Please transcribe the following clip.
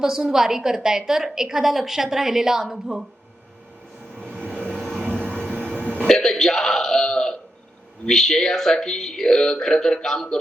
पासून वारी करताय, तर एखादा लक्षात राहिलेला अनुभव? आता ज्या विषयासाठी खरं तर काम करतो.